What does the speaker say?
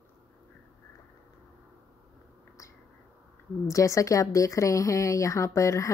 जैसा कि आप देख रहे हैं यहाँ पर।